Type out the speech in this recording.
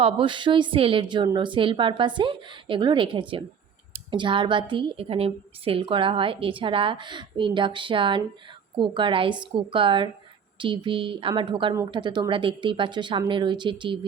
অবশ্যই সেলের জন্য, সেল পারপাসে এগুলো রেখেছে। ঝাড়বাতি এখানে সেল করা হয়। এছাড়া induction cooker, rice cooker, TV. আমার ঢোকার মুখটাতে তোমরা দেখতেই পাচ্ছ সামনে রয়েছে টিভি।